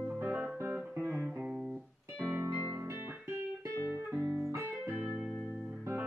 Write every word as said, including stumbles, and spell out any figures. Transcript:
(no speech)